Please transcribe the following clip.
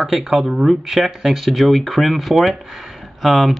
Market called RootCheck. Thanks to Joey Krim for it.